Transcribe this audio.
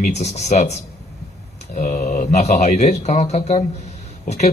Սկսած նախահայրեր քաղաքական, ովքեր